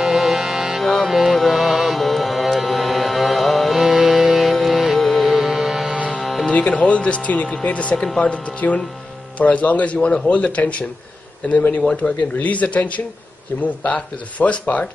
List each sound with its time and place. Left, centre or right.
0.0 s music: centre
6.5 s speech: left
7.9 s speech: centre
8.2 s speech: left